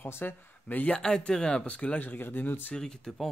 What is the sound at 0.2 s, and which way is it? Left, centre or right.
Speech, left.